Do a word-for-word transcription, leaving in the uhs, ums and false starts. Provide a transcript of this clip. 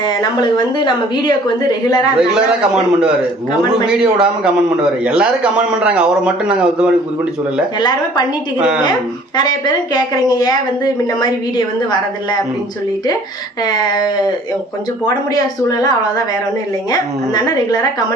நம்மளுக்கு வந்து நம்ம வீடியோக்கு வந்து ரெகுலரா ரெகுலரா கமெண்ட் பண்ணுவாரு. ஒரு வீடியோ விடாம கமெண்ட் பண்ணுவாரு. எல்லாரும் கமெண்ட் பண்றாங்க, அவரை மட்டும் நாங்க இது பண்ணி இது பண்ணி சொல்லல. எல்லாருமே பண்ணிட்டு இருக்கிறீங்க. நிறைய பேரும் கேக்குறீங்க, ஏன் வந்து முன்ன மாதிரி வீடியோ வந்து வரதில்லை அப்படின்னு சொல்லிட்டு. அஹ் கொஞ்சம் போட முடியாத சூழ்நிலை, அவ்வளவுதான், வேற ஒன்றும் இல்லைங்க. அதனால ரெகுலரா கமெண்ட்.